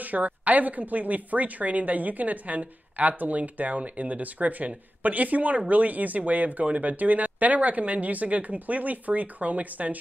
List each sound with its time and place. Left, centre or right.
0.1 s a woman's voice: right